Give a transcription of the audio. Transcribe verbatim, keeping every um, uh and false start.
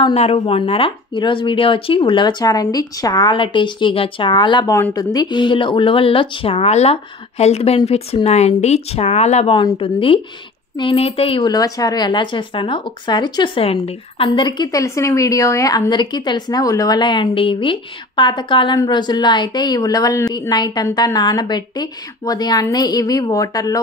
ఉన్నారు? బాగున్నారా? ఈరోజు వీడియో వచ్చి ఉలవచారండి. చాలా టేస్టీగా చాలా బాగుంటుంది. ఇందులో ఉలవల్లో చాలా హెల్త్ బెనిఫిట్స్ ఉన్నాయండి, చాలా బాగుంటుంది. నేనైతే ఈ ఉలవచారు ఎలా చేస్తానో ఒకసారి చూసేయండి. అందరికీ తెలిసిన వీడియోయే, అందరికీ తెలిసిన ఉలవలే అండి ఇవి. పాతకాలం రోజుల్లో అయితే ఈ ఉలవలు నైట్ అంతా నానబెట్టి ఉదయాన్నే ఇవి వాటర్లో